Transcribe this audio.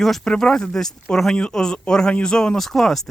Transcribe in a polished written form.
Його ж прибрати десь організовано скласти.